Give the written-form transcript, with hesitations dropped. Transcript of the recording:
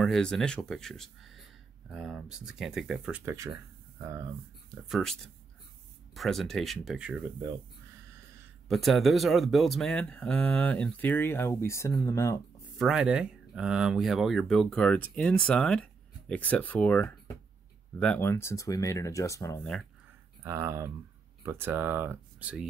His initial pictures, since I can't take that first picture, the first presentation picture of it built. But those are the builds, man. In theory, I will be sending them out Friday. We have all your build cards inside, except for that one, since we made an adjustment on there. So you